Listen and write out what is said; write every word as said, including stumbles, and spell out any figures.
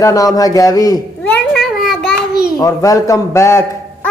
मेरा नाम है गैवी। मेरा नाम है गैवी। और welcome back.